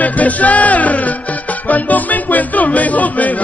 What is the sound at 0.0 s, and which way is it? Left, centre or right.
Music, left.